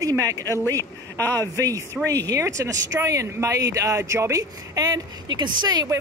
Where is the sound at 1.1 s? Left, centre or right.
Left.